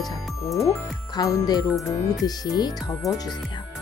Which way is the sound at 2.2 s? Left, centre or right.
Centre.